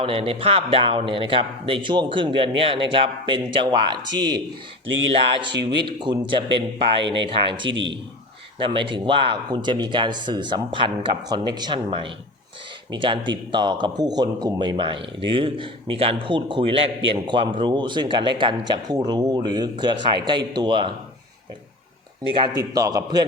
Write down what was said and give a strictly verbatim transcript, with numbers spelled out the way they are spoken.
เนี่ยในภาพดาวเนี่ยนะครับในช่วงครึ่งเดือนนี้นะครับเป็นจังหวะที่ลีลาชีวิตคุณจะเป็นไปในทางที่ดี นั่นหมายถึงว่าคุณจะมีการสื่อสัมพันธ์กับ connection ใหม่ มีการติดต่อกับผู้คนกลุ่มใหม่ๆ หรือมีการพูดคุยแลกเปลี่ยนความรู้ซึ่งกันและกันจากผู้รู้หรือเครือข่ายใกล้ตัว มีการติดต่อกับเพื่อน